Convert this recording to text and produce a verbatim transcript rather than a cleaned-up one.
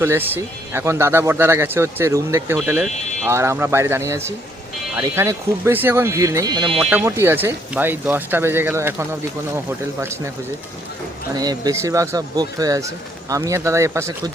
চলে এসেছি। এখন দাদা বর্দারা গেছে হচ্ছে রুম দেখতে হোটেলের, আর আমরা বাইরে দাঁড়িয়ে আছি। আর এখানে খুব বেশি এখন ভিড় নেই, মানে মোটামুটি আছে। ভাই দশটা বেজে গেল, এখন অবধি কোনো হোটেল পাচ্ছি না খুঁজে, মানে বেশিরভাগ সব বুকড হয়ে আছে। আমি আর দাদা এপাশে খুঁজছি।